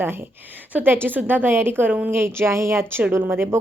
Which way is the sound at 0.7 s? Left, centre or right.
Right.